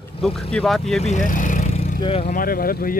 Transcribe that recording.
दुख की बात ये भी है कि हमारे भरत भैया।